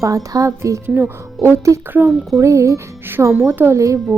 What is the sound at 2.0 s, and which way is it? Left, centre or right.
Speech, centre.